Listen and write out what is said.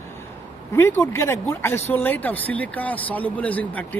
We could get a good isolate of silica solubilizing bacteria.